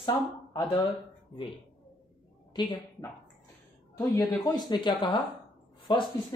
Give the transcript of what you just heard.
Some other way. ठीक है ना। तो ये देखो इसने क्या कहा, फर्स्ट इसने।